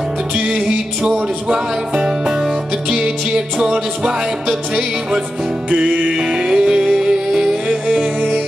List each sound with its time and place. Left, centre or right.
0.4 s music: right
5.7 s music: right
6.0 s music: centre